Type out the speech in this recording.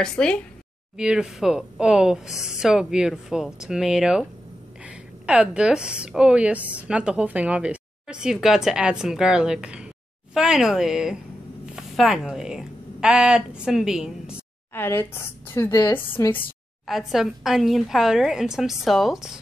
Parsley. Beautiful. Oh, so beautiful. Tomato. Add this. Oh, yes. Not the whole thing, obviously. First, you've got to add some garlic. Finally, finally, add some beans. Add it to this mixture. Add some onion powder and some salt.